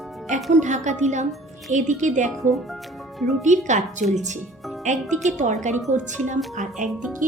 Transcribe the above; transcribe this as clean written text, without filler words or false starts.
এখন ঢাকা দিলাম। এদিকে দেখো রুটির কাজ চলছে, একদিকে তরকারি করছিলাম আর একদিকে।